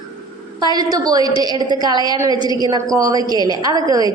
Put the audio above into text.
പഴുത്തു പോയിട്ട് എടുത്ത് കളയാൻ വെച്ചിരിക്കുന്ന കോവയ്ക്കയില്ലേ, അതൊക്കെ.